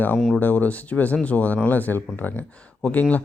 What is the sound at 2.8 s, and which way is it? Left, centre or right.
Speech, left.